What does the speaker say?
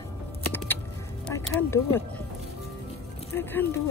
I can't do it. I can't do.